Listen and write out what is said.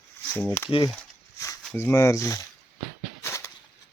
Синяки змерзлі.